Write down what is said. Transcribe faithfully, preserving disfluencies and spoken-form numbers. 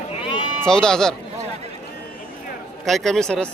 चौदा हजार. काय कमी सरस?